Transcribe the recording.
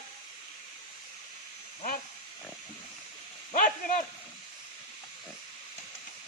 March. March, march.